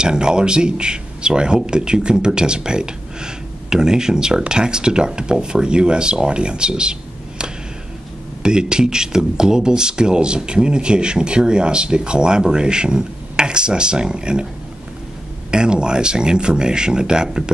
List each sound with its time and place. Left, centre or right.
0.0 s speech: right
15.5 s speech: right